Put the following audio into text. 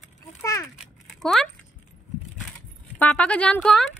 कौन? पापा का जान कौन?